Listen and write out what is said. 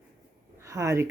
Harika.